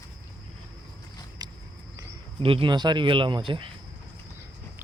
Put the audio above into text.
દૂધમાં સારી વેલામાં છે.